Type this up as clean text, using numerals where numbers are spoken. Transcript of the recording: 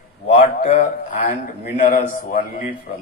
Water and minerals only from.